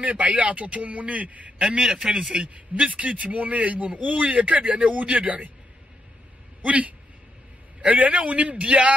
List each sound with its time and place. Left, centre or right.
0.0 s a man's voice: right
1.7 s a man's voice: right
2.3 s a man's voice: right
6.6 s a man's voice: right